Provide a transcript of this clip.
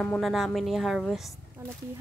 Muna namin i-harvest.